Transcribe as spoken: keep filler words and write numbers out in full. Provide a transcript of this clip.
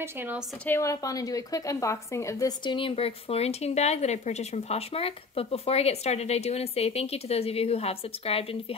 My channel. So today I want to hop on and do a quick unboxing of this Dooney and Bourke Florentine bag that I purchased from Poshmark. But before I get started, I do want to say thank you to those of you who have subscribed, and if you